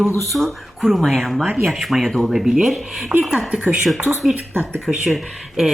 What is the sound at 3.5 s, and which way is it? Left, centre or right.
Speech, right.